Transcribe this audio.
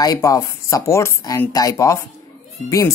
Type of supports and type of beams.